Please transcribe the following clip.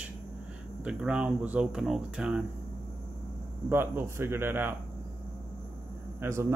The ground was open all the time. But we'll figure that out. As of